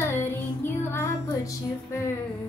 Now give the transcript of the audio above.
But in you I put you first.